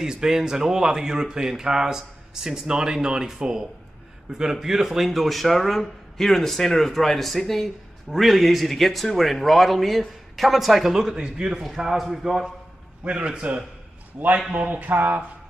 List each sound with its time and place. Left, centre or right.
0.0 s speech: centre
13.0 s a man's voice: right